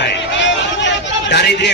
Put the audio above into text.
दारिद्र्य।